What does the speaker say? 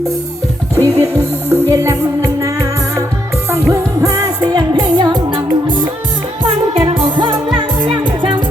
ชีวิตเย็นแหลมนันนา ต้องพึ่งพาเสียงเพลงย้อนนำฟังแกเอาความหลังยังจำ